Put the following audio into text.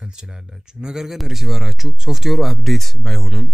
ትችላላችሁ። ነገር ግን receiver ኣችሁ ሶፍትዌሩ update ባይሆንም።